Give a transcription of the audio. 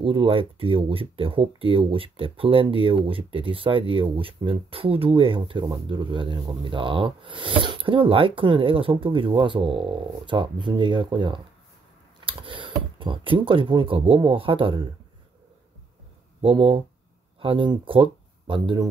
Would like 뒤에 오고 싶대, hope 뒤에 오고 싶대, plan 뒤에 오고 싶대, decide 뒤에 오고 싶으면 to do의 형태로 만들어줘야 되는 겁니다. 하지만 like는 애가 성격이 좋아서, 자, 무슨 얘기 할 거냐? 자, 지금까지 보니까 뭐뭐 하다를 뭐뭐 하는 것 만드는.